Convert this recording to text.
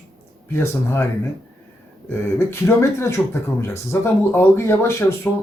Piyasanın halini. Ve kilometre çok takılmayacaksın. Zaten bu algı yavaş yavaş son.